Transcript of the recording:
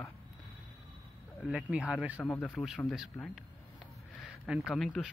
Let me harvest some of the fruits from this plant. And coming to